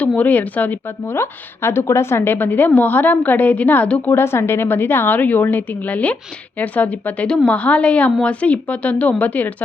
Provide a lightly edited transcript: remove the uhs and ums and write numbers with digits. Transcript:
3/2023, ಅದು ಕೂಡ ಸಂಡೇ ಬಂದಿದೆ. ಮೊಹರಂ ಕಡೆಯ ದಿನ, ಅದು ಕೂಡ ಸಂಡೇನೇ ಬಂದಿದೆ, 6 7ನೇ ತಿಂಗಳಲ್ಲಿ 2025. ಮಹಾಲಯ ಅಮಾವಾಸ್ಯೆ 21/9.